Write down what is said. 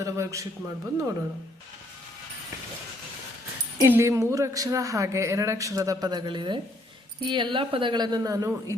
Worksheet ಮಾಡ್ಬೋದು ನೋಡೋಣ. ಇಲ್ಲಿ ಮೂರಕ್ಷರ ಹಾಗೆ ಎರಡಕ್ಷರದ ಪದಗಳಿದೆ. ಈ ಎಲ್ಲ ಪದಗಳನ್ನು ನಾನು.